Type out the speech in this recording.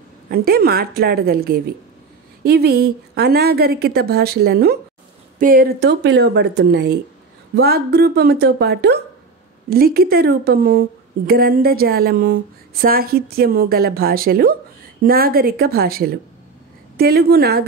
అంటే మాట్లాడగలిగేవి. ఇవి అనాగరికత భాషలను పేరుతో పిలువబడుతున్నాయి. వాగ్రూపముతో పాటు లిఖిత రూపము, గ్రంథజాలము, సాహిత్యము గల భాషలు నాగరిక భాషలు. తెలుగు.